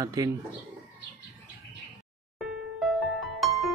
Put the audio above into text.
Natin.